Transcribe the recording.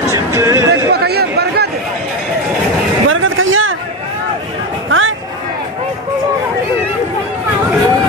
देखो खाइए बरगद, बरगद खाइए। हाँ।